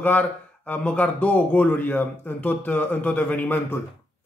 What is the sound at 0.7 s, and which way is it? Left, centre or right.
A man's voice, left.